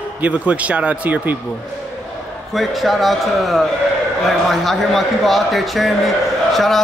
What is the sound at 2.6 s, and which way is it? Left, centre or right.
A man's voice, centre.